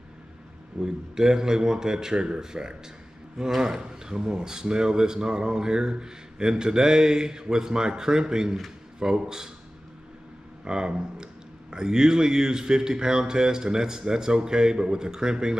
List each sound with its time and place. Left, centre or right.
0.7 s speech: centre
10.6 s speech: right